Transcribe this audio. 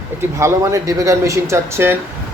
একটি ভালো মানের ডিবেগার মেশিন চাচ্ছেন।